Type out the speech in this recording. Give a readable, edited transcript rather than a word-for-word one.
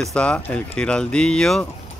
Está el Giraldillo.